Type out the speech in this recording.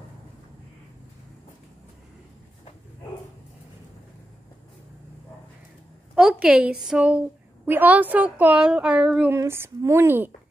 Okay, so we also call our rooms Muni.